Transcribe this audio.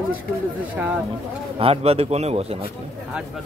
School. হাট বাদে কোনে বসেন আপনি? হাট।